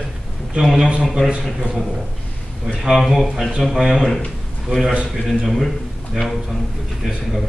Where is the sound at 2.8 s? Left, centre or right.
Centre.